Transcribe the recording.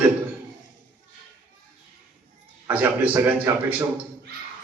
देतोय, अशी आपली सगळ्यांची अपेक्षा होती.